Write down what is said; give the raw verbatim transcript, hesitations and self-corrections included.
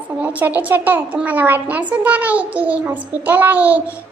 सगळं छोटं छोटं, तुम्हाला वाटणार सुद्धा नाही की हे हॉस्पिटल आहे.